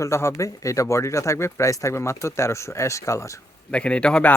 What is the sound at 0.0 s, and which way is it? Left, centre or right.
Speech, left.